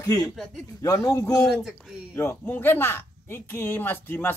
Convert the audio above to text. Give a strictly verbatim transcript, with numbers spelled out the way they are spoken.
Berarti Ya nunggu. Rezeki. Ya mungkin nak iki Mas Dimas.